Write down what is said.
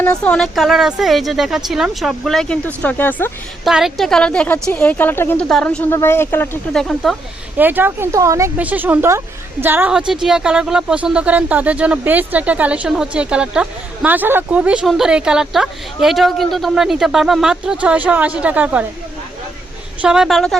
আছে, অনেক কালার আছে, এই যে দেখাচ্ছিলাম সবগুলাই কিন্তু স্টকে আছে। তো আরেকটা কালার দেখাচ্ছি, এই কালারটা কিন্তু দারুণ সুন্দর ভাই, এই কালারটা একটু দেখান তো, এটাও কিন্তু অনেক বেশি সুন্দর। যারা হচ্ছে টিয়া কালারগুলো পছন্দ করেন তাদের জন্য বেস্ট একটা কালেকশন হচ্ছে এই কালারটা। মাশাআল্লাহ খুবই সুন্দর এই কালারটা, এটাও কিন্তু তোমরা নিতে পারবা মাত্র 680 টাকা করে। সবাই ভালো থাকবেন।